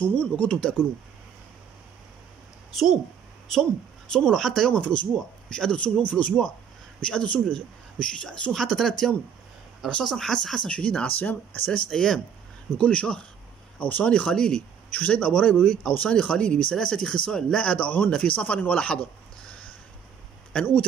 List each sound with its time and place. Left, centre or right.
0.0 s speech: centre
4.1 s speech: centre
11.9 s speech: centre